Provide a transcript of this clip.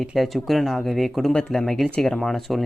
வீட்டில் சுக்கிரனாகவே குடும்பத்தில் மகிழ்ச்சிகரமான சூழ்நிலை.